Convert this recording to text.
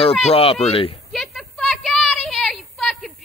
Her property. Get the fuck out of here, you fucking.